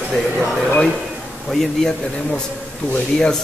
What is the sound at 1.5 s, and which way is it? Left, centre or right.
Speech, centre.